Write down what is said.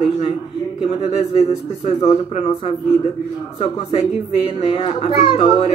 Né? Porque muitas das vezes as pessoas olham para nossa vida, só conseguem ver, né, a vitória.